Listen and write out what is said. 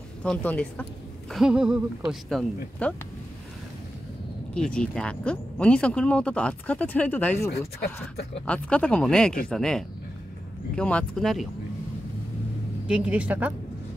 トントンですか？腰トントン。キジタくん。お兄さん車乗ったと暑かったじゃないと大丈夫？暑かったかもね、キジタね。今日も暑くなるよ。元気でしたか？